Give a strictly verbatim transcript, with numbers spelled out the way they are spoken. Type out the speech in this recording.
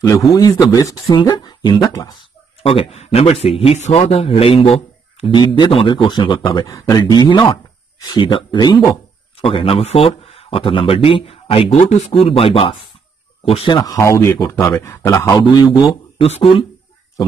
তাহলে who is the best singer in the class? Okay, number C, he saw the rainbow. Did দিয়ে তোমাদের question করতে হবে, তাহলে did he not see the rainbow? Okay, number four অর্থাৎ number D, I go to school by bus. Question how দিয়ে করতে হবে, তাহলে how do you go to school?